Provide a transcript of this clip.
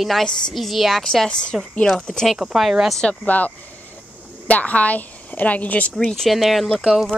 Nice, easy access. You know, the tank will probably rest up about that high, and I can just reach in there and look over.